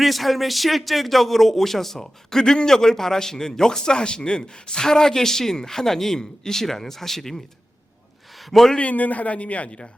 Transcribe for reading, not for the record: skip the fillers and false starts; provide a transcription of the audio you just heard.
우리 삶에 실제적으로 오셔서 그 능력을 발하시는, 역사하시는 살아계신 하나님이시라는 사실입니다. 멀리 있는 하나님이 아니라